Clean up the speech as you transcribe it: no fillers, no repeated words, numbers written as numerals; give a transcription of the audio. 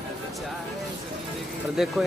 और देखो।